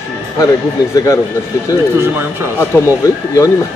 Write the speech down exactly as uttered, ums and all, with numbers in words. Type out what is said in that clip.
Parę głównych zegarów na świecie. Niektórzy mają czas. Atomowych i oni mają.